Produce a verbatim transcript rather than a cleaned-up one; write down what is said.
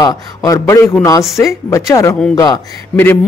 और बड़े गुनाह से बचा रहूंगा। मेरे।